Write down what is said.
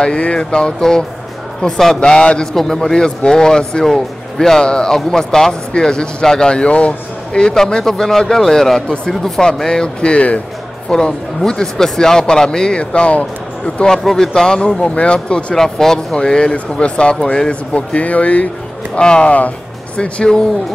Aí, então eu tô com saudades, com memórias boas. Eu vi algumas taças que a gente já ganhou. E também tô vendo a galera, a torcida do Flamengo, que foram muito especial para mim. Então eu estou aproveitando o momento, tirar fotos com eles, conversar com eles um pouquinho e sentir o